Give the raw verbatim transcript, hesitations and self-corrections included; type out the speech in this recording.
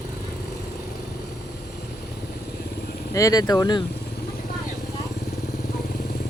เด้ได้ตัวหนึ่ง